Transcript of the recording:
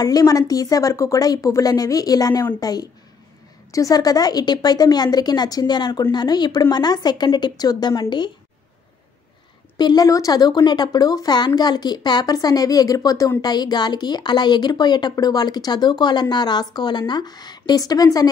మళ్ళీ మనం తీసే వరకు కూడా ఈ పువ్వులు అనేవి ఇలానే ఉంటాయి. చూసారు కదా, ఈ టిప్ అయితే మీ అందరికీ నచ్చింది అని అనుకుంటున్నాను. ఇప్పుడు మన సెకండ్ టిప్ చూద్దామండి. పిల్లలు చదువుకునేటప్పుడు ఫ్యాన్ గాలికి పేపర్స్ అనేవి ఎగిరిపోతూ ఉంటాయి గాలికి. అలా ఎగిరిపోయేటప్పుడు వాళ్ళకి చదువుకోవాలన్నా రాసుకోవాలన్నా డిస్టర్బెన్స్ అనేది.